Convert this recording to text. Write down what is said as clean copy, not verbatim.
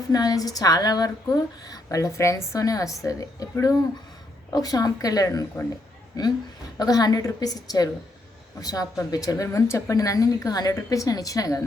Knowledge చాలా వరకు వాళ్ళ ఫ్రెండ్స్తోనే వస్తుంది. ఇప్పుడు ఒక షాప్కి వెళ్ళారు అనుకోండి, ఒక 100 రూపీస్ ఇచ్చారు, ఒక షాప్ పంపించారు. మీరు ముందు చెప్పండి, నన్ను నీకు 100 రూపీస్ నేను ఇచ్చినా కదా.